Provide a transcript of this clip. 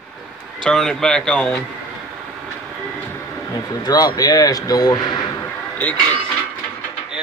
Turn it back on. If we drop the ash door, it gets